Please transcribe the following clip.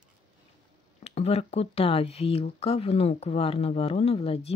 Воркута Вилка, внук Варна Ворона Владимир.